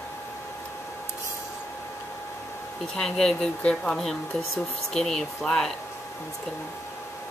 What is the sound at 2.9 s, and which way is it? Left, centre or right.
Speech, centre.